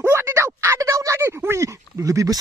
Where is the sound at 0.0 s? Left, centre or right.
Right.